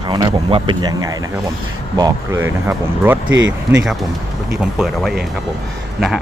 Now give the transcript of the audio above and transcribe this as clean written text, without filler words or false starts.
เขานะผมว่าเป็นยังไงนะครับผมบอกเลยนะครับผมรถที่นี่ครับผมเมื่อกี้ผมเปิดเอาไว้เองครับผมนะฮะ